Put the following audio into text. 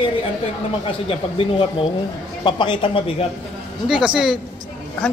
Ang trick naman kasi dyan, pag binuhat mo, kung papakitang mabigat. Hindi kasi.